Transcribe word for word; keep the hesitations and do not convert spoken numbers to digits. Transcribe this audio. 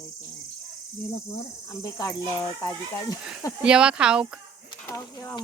गेला पोर. आंबे काढलं, काजी काढलं. येवा खाऊक. खाऊ केव्हा.